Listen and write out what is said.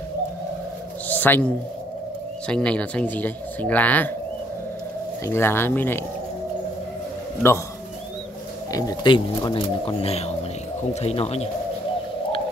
Xanh. Xanh này là xanh gì đây? Xanh lá. Xanh lá mới lại đỏ. Em phải tìm con này là con nào mà lại không thấy nó nhỉ.